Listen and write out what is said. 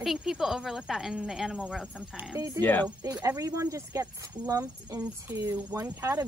I think people overlook that in the animal world sometimes. They do. Yeah. Everyone just gets lumped into one category.